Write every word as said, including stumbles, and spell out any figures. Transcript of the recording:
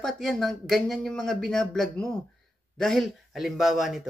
Dapat yan, ganyan yung mga binablog mo. Dahil, halimbawa nito,